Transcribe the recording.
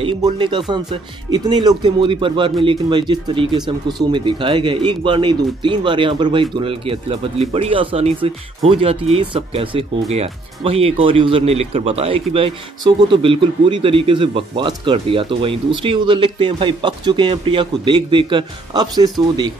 नहीं बोलने का सेंस है, इतने लोग थे मोदी परिवार में, लेकिन भाई जिस तरीके से हमको शो में दिखाया गया, एक बार नहीं 2-3 बार यहाँ पर भाई दुल्हन की अदला बदली बड़ी आसानी से हो जाती है, ये सब कैसे हो गया। वहीं एक और यूजर ने लिखकर बताया कि भाई शो को तो बिल्कुल पूरी तरीके से बकवास कर दिया। तो वहीं दूसरे यूजर लिखते हैं भाई पक चुके हैं प्रिया को देख देख कर, अब से शो देख।